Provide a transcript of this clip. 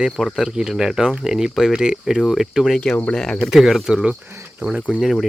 പുറത്തിറക്കിയിട്ടുണ്ട് കേട്ടോ. ഇനിയിപ്പോൾ ഇവർ ഒരു 8 മണിയൊക്കെ ആകുമ്പോഴേ അകത്ത് കയറത്തുള്ളൂ. നമ്മളെ കുഞ്ഞിന് ഇവിടെ.